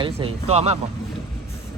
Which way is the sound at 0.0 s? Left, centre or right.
Centre.